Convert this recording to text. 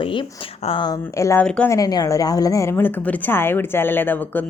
എല്ലാവർക്കും അങ്ങനെ തന്നെയാണല്ലോ, രാവിലെ നേരം വെളുക്കുമ്പോൾ ഒരു ചായ കുടിച്ചാലല്ലേ നമുക്കൊന്ന്.